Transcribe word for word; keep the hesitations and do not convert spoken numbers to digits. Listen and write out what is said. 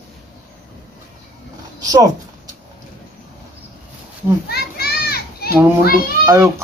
Soft. Mm. Umuntu ayo.